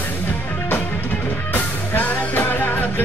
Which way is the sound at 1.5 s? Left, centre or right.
Left.